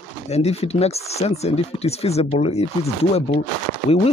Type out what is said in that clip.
And if it makes sense and if it is feasible, if it's doable, we will.